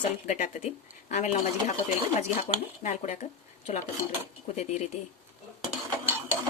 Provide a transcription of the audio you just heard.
ಸ್ವಲ್ಪ ಗಟ್ಟಿ ಆಗ್ತೈತಿ. ಆಮೇಲೆ ನಾವು ಮಜ್ಜಿಗೆ ಹಾಕೋತೀವಲ್ರಿ, ಮಜ್ಜಿಗೆ ಹಾಕೊಂಡು ಮ್ಯಾಲೆ ಕುಡಿಯಾಕ ಚಲೋ ಆಗ್ತೈತಿ ನೋಡ್ರಿ. ಕುದೈತಿ ಈ ರೀತಿ.